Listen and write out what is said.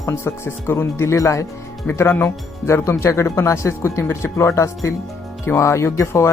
आपण सक्सेस करून दिलेला आहे. मित्रांनो, जर तुमच्याकडे पण असेच कोथिंबीरचे प्लॉट असतील किंवा योग्य फवारणी.